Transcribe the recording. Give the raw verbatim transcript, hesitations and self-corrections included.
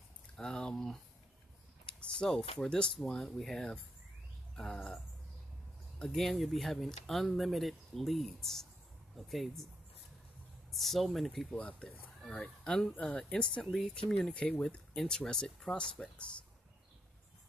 Um, so for this one, we have, uh, again, you'll be having unlimited leads. Okay, so many people out there. All right, Un-, uh, instantly communicate with interested prospects.